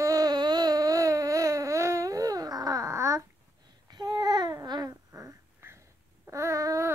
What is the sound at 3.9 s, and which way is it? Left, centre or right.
Babbling, right.